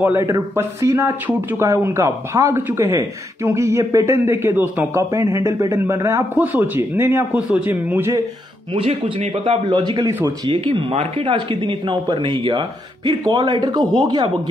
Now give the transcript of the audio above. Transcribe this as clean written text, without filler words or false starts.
Call writer पसीना छूट चुका है उनका, भाग चुके हैं, क्योंकि ये पैटर्न देख के दोस्तों cup and handle pattern बन रहा है। आप खुद सोचिए, नहीं नहीं आप खुद सोचिए, मुझे कुछ नहीं पता, आप लॉजिकली सोचिए कि मार्केट आज के दिन इतना ऊपर नहीं गया, फिर कॉल राइटर को हो गया।